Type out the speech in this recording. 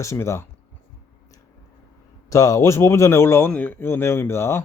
했습니다. 자, 55분 전에 올라온 이 내용입니다.